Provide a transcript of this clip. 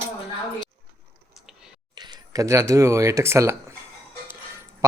ಯಾಕಂದರೆ ಅದು ಎಟಕ್ಸಲ್ಲ.